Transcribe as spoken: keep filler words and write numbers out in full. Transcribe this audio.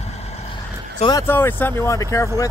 So that's always something you want to be careful with.